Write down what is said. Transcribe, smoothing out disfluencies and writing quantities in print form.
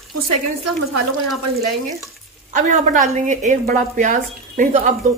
कुछ सेकंड्स तक मसालों को यहाँ पर हिलाएंगे। अब यहाँ पर डाल देंगे एक बड़ा प्याज, नहीं तो आप दो।